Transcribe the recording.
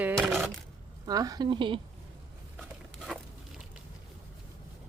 아니.